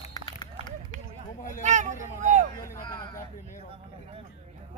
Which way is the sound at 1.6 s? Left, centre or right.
Right.